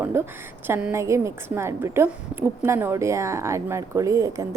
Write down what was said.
ಚೆನ್ನಾಗಿ ಮಿಕ್ಸ್ ಮಾಡಿಬಿಟ್ಟು ಉಪ್ಪನ್ನ ನೋಡಿ ಆ್ಯಡ್ ಮಾಡ್ಕೊಳ್ಳಿ, ಯಾಕಂದರೆ.